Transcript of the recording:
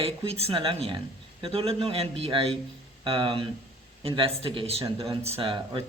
Quits na lang yan. Katulad ng NBI investigation doon sa